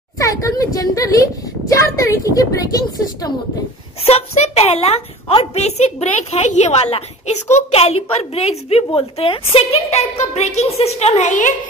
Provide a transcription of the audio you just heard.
Cycle में generally 4 तरीके के ब्रेकिंग सिस्टम होते हैं। सबसे पहला और बेसिक ब्रेक है ये वाला, इसको कैलिपर ब्रेक्स भी बोलते हैं। सेकंड टाइप का ब्रेकिंग सिस्टम है ये।